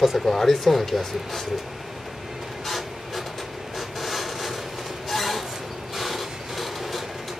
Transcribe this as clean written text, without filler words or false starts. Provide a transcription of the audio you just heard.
破策はありそうな気がする。